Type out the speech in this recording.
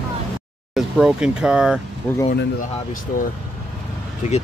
This broken car, we're going into the hobby store to get